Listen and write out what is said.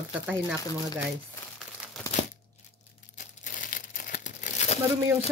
Magtatahi na ako mga guys. Marumi yung